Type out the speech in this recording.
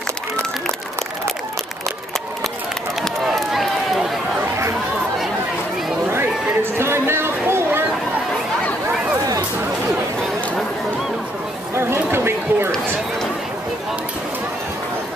All right, it is time now for our homecoming court.